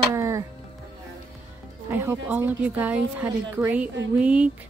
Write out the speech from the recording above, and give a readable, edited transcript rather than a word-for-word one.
I hope all of you guys had a great week.